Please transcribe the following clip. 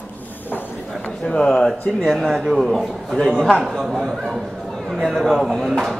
这个今年呢就比较遗憾，今年那个我们。